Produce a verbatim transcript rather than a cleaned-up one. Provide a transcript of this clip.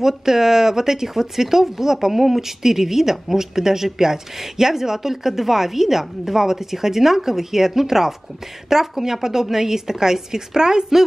Вот, э, вот этих вот цветов было, по-моему, четыре вида, может быть, даже пять. Я взяла только два вида, два вот этих одинаковых и одну травку. Травка у меня подобная есть такая из Fix Price. Ну и